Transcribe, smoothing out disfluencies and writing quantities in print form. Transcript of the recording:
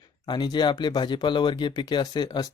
आणि जे आपले भाजीपालावर्गीय पिके असे.